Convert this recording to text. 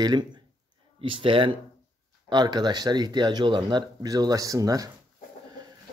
Diyelim. İsteyen arkadaşlar, ihtiyacı olanlar bize ulaşsınlar.